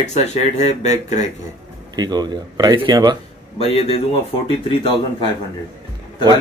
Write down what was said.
सा शेड है, back crack है। ठीक हो गया। प्राइस क्या है भाई? ये दे दूंगा 43,500।